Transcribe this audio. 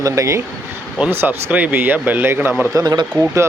എന്നുണ്ടെങ്കിൽ ഒന്ന് സബ്സ്ക്രൈബ് ചെയ്യുക, ബെല്ലൈക്കൺ അമർത്തുക, നിങ്ങളുടെ കൂട്ടുകാർ.